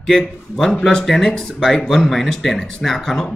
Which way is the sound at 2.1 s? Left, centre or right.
Centre.